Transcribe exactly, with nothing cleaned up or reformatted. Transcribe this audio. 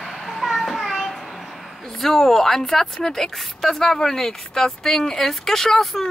So, ein Satz mit X, das war wohl nichts. Das Ding ist geschlossen.